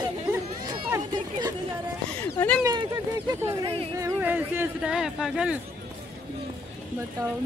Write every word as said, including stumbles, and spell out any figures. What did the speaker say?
अरे मेरे को देख के थोड़ी ऐसे वो ऐसे हंस रहा है पागल। बताओ।